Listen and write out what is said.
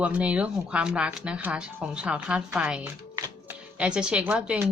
วมในเรื่องของความรักนะคะของชาวธาตุไฟ อยากจะเช็คว่าตัวเอง